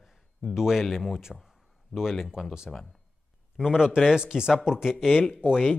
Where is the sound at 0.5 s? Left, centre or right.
Centre.